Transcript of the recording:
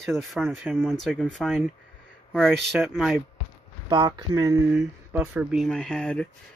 To the front of him once I can find where I set my Bachmann Bufferbeam I had.